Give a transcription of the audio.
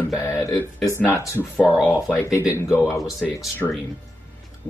Bad. It's not too far off. Like, they didn't go, I would say, extreme.